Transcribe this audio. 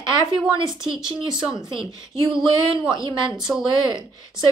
Everyone is teaching you something. You learn what you're meant to learn. So